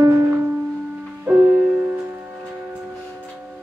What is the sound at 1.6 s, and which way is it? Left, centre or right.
Music, centre.